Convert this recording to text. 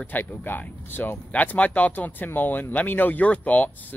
Type of guy. So that's my thoughts on Tim Mullen. Let me know your thoughts.